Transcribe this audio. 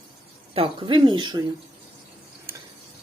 Так, вимішую.